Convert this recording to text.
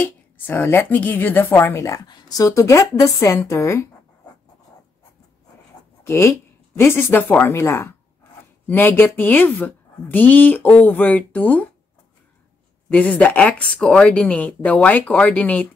So let me give you the formula. So to get the center, okay, this is the formula. Negative d over 2. This is the x coordinate. The y coordinate